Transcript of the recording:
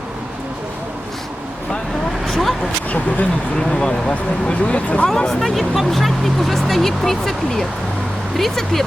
Что? Що будинок зруйнували, вас не хвилює це? А он стоит, бомжатник уже стоит 30 лет. 30 лет.